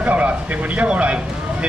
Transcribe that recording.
到啦，一个问题我来。